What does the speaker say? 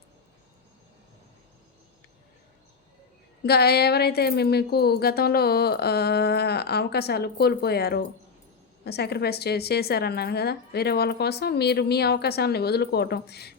ఎవరైతే మీకు గతంలో అవకాశాలు కోల్పోయారో, సాక్రిఫైస్ చేశారన్నాను కదా, వేరే వాళ్ళ కోసం మీరు మీ అవకాశాలను వదులుకోవటం.